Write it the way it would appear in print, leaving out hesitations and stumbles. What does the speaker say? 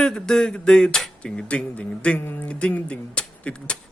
Ding ding ding ding ding ding.